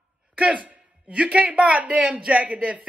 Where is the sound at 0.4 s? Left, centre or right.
Right.